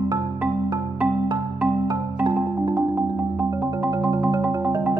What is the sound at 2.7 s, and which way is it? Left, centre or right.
Marimba, centre.